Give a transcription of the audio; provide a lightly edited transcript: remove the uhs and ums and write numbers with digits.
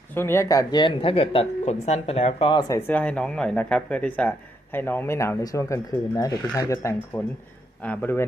ช่วงนี้อากาศเย็นถ้าเกิดตัดขนสั้นไปแล้วก็ใส่เสื้อให้น้องหน่อยนะครับ เพื่อที่จะให้น้องไม่หนาวในช่วงกลางคืนนะเดี๋ยวพี่ช่างจะแต่งขน บริเวณ